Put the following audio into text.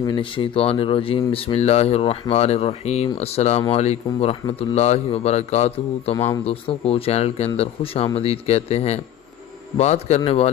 मिनश्शैतानिर्रजीम। बिस्मिल्लाहिर्रहमानिर्रहीम। अस्सलामु अलैकुम वरहमतुल्लाहि वबरकातुहू। तमाम दोस्तों को चैनल के अंदर खुश आमदीद कहते हैं। बात करने वाले।